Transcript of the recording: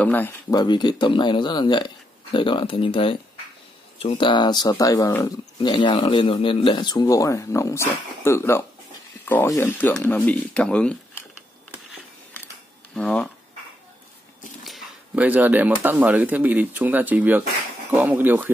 Tấm này, bởi vì cái tấm này nó rất là nhạy. Đây các bạn thể nhìn thấy, chúng ta sờ tay vào nhẹ nhàng nó lên rồi, nên để xuống gỗ này nó cũng sẽ tự động có hiện tượng là bị cảm ứng. Đó. Bây giờ để mà tắt mở được cái thiết bị thì chúng ta chỉ việc có một cái điều khiển.